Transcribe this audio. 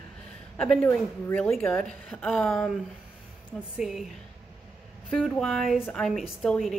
I've been doing really good. Let's see. Food-wise, I'm still eating.